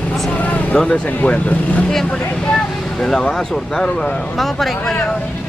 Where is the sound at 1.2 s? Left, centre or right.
Left.